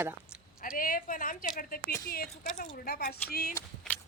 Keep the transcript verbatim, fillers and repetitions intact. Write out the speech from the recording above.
अरे पण आमच्याकडे तर पेटी आहे, तू कसा हुरडा पाचशील?